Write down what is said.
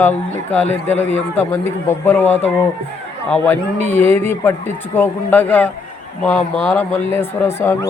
కాలేదు తెలియదు, ఎంతమందికి బొబ్బలు వాతమో అవన్నీ ఏది పట్టించుకోకుండా మా మాల మల్లేశ్వర స్వామి.